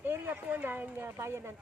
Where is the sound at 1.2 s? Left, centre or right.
Right.